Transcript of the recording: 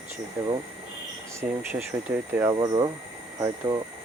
এবং সিম শেষ হইতে হইতে আবারও হয়তো।